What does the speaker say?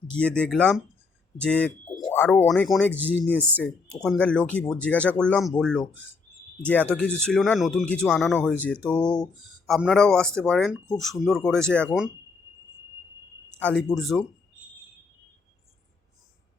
গিয়ে দেখলাম যে আরও অনেক অনেক জিনিস এসছে। ওখানকার লোকই জিজ্ঞাসা করলাম, বললো যে এত কিছু ছিল না, নতুন কিছু আনানো হয়েছে। তো আপনারাও আসতে পারেন, খুব সুন্দর করেছে এখন আলিপুর জু।